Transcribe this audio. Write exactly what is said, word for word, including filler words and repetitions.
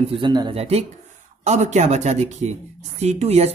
Confusion न रह जाए, ठीक। अब क्या बचा देखिए, सी टू एच।